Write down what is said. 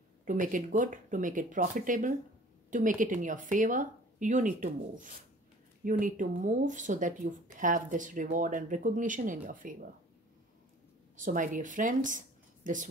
To make it good, to make it profitable, to make it in your favor, you need to move. You need to move so that you have this reward and recognition in your favor. So my dear friends, this